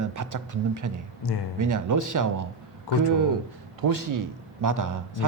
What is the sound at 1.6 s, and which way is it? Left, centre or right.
Speech, right.